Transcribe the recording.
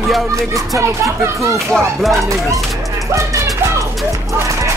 Yo niggas, tell them keep it cool before I blow niggas.